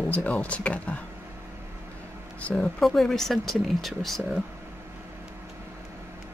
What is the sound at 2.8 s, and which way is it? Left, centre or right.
Speech, centre.